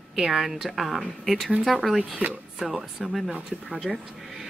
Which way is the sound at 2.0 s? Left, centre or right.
Right.